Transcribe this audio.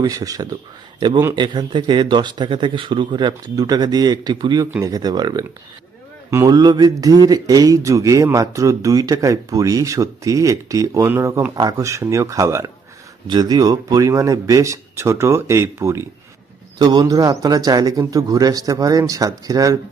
সুস্বাদু এবং এখান থেকে 10 টাকা থেকে শুরু করে আপনি 2 টাকা দিয়ে একটি পুরিও কিনে খেতে পারবেন। মূল্যবৃদ্ধির এই যুগে মাত্র 2 টাকায় পুরি সত্যি একটি অন্যরকম আকর্ষণীয় খাবার, যদিও পরিমাণে বেশ ছোট এই পুরি। তো বন্ধুরা, আপনারা চাইলে কিন্তু ঘুরে আসতে পারেন সাতক্ষীরার।